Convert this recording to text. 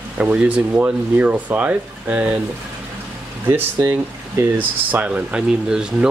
And we're using one Nero 5, and this thing is silent. I mean, there's no